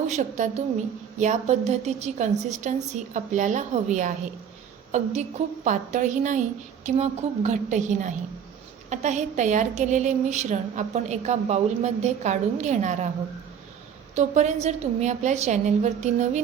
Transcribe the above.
पाहू शकता तुम्ही, या पद्धतीची कन्सिस्टन्सी आपल्याला हवी आहे. अगदी खूप पातळही नाही किंवा खूप घट्टही नाही. आता हे तयार केलेले मिश्रण आपण एका बाउलमध्ये काढून घेणार आहोत. तोपर्यंत जर तुम्ही आपल्या चॅनेलवरती नवीन